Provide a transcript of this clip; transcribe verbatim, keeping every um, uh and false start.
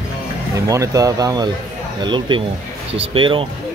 Mi Moni está dando el, el último suspiro.